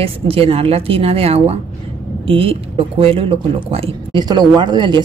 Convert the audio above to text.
Es llenar la tina de agua y lo cuelo y lo coloco ahí. Esto lo guardo y al día